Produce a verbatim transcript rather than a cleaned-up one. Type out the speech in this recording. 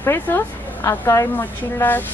Pesos. Acá hay mochilas.